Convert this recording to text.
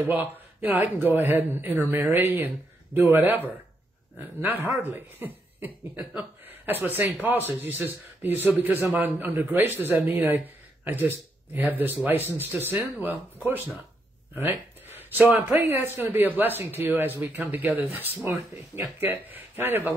Well, you know, I can go ahead and intermarry and do whatever. Not hardly. You know, that's what St. Paul says. He says, so because I'm under grace, does that mean I just have this license to sin? Well, of course not. All right? So I'm praying that's going to be a blessing to you as we come together this morning. Okay? Kind of a